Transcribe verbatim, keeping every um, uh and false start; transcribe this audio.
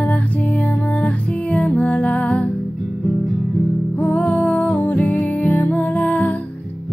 Lacht, die immer lacht, die immer lacht. Oh, die immer lacht.